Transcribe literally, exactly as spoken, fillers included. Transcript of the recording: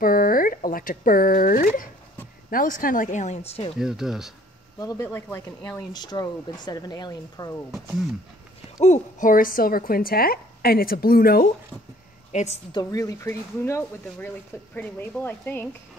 Bird, Electric Bird. That looks kind of like Aliens too. Yeah, it does. A little bit like, like an alien strobe instead of an alien probe. Hmm. Ooh, Horace Silver Quintet, and it's a blue note. It's the really pretty blue note with the really pretty label, I think.